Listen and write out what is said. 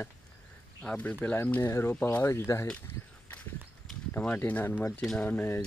આપણે પેલા એમને રોપા વાવી દીધા છે ટમાટીના અને મરચીના અને.